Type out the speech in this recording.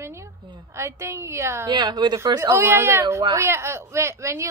Menu? Yeah. I think, yeah. Yeah, with the first Oh yeah, yeah. Like, wow. Oh yeah. When you